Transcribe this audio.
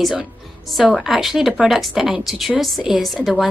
Zone. So actually the products that I need to choose is the one.